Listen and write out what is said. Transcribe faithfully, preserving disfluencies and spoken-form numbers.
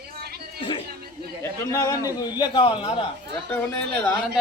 ఎట్టున్నా కానీ నీకు ఇల్లే కావాలన్నారా? ఎట్ట ఉన్నాయి లేదా?